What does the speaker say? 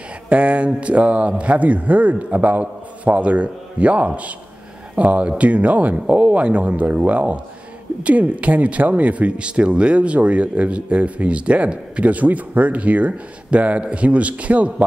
And have you heard about Father Jogues? Do you know him? Oh, I know him very well. Can you tell me if he still lives or if he's dead? Because we've heard here that he was killed by